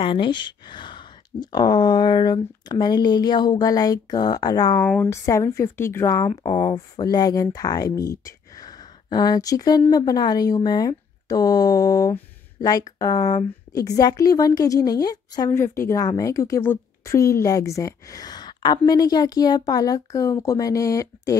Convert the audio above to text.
Spanish. और मैंने ले लिया होगा like around 750 gram of leg and thigh meat। Chicken मैं बना रही हूँ मैं, तो like exactly 1 kg नहीं है, 750 ग्राम है, क्योंकि वो 3 लेग्स हैं। अब मैंने क्या किया है, पालक को मैंने तेल।